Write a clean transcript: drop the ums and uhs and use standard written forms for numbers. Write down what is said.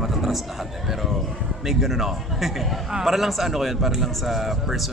Matatrust lahat eh. Pero may ganun ako. Para lang sa ano ko yun, para lang sa personal.